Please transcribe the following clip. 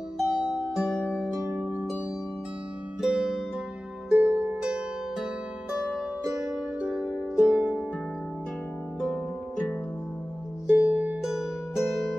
(no speech)